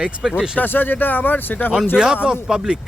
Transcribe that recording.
প্রত্যাশা যেটা আমার সেটা হচ্ছে on behalf of public.